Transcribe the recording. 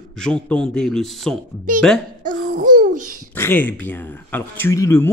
J'entendais le son B. Rouge. Très bien. Alors, tu lis le mot.